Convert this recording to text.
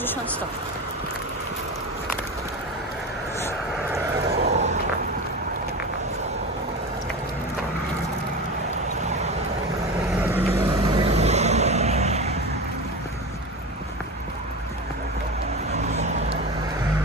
Stopni.